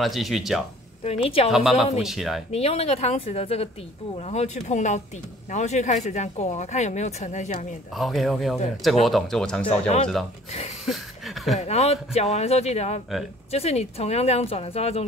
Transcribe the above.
它继续搅。对，你搅的时候，它慢慢浮起来。你用那个汤匙的这个底部，然后去碰到底，然后去开始这样刮，看有没有沉在下面的。 OK，这个我懂，这我常烧焦，我知道。对，然后搅完的时候记得要，就是你同样这样转的时候，它中。